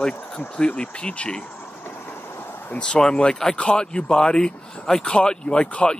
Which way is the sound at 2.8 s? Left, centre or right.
Centre.